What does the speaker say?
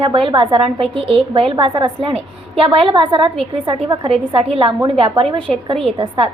बैल बाजारांपैकी एक बैल बाजार असल्याने या बैल बाजारात विक्रीसाठी व खरेदीसाठी लांबून व्यापारी व शेतकरी येत असतात.